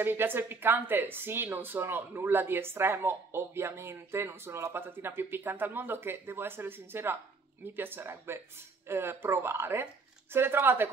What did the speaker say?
Se vi piace il piccante, sì, non sono nulla di estremo, ovviamente, non sono la patatina più piccante al mondo, che devo essere sincera, mi piacerebbe provare. Se le trovate.